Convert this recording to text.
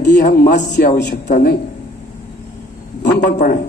की ह्या मास्कची आवश्यकता नाही, भंपकपणा आहे.